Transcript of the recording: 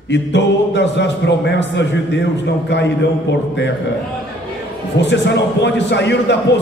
E todas as promessas de Deus não cairão por terra. Você só não pode sair da posição.